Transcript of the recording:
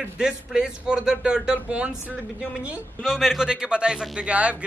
This place for the turtle ponds. तुम लोग मेरे को देख के बता ही सकते हो कि I have.